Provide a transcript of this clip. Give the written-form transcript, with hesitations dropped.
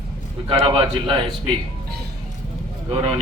వికారాబాద్ జిల్లా ఎస్పీ గౌరవనీయ.